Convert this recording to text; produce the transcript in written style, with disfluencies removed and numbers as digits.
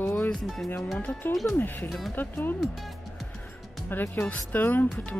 Coisa, entendeu? Monta tudo, minha filha, monta tudo. Olha aqui os tampos, tu.